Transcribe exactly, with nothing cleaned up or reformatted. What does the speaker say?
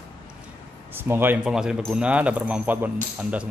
Semoga informasi ini berguna dan bermanfaat buat Anda semua.